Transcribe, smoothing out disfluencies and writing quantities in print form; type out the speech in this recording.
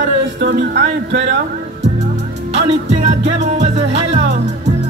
Told me I ain't paid up. Only thing I gave him was a hello.